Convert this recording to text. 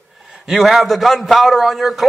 You have the gunpowder on your clothes.